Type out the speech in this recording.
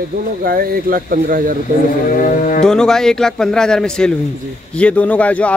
दोनों गाय 1,15,000 रुपये में सेल हुई। दोनों गाय 1,15,000 में सेल हुई। ये दोनों गाय जो।